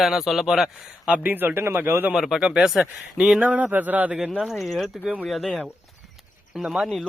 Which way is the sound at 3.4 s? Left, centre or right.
Right.